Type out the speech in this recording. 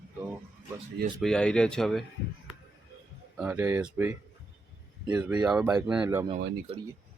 તો બસ યશભાઈ આવી રહ્યા છે હવે. અરે યશભાઈ આવે બાઇક લઈને, એટલે અમે હવે નીકળીએ.